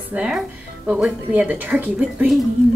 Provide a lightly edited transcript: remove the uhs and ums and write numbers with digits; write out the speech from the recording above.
There, but we had the turkey with beans.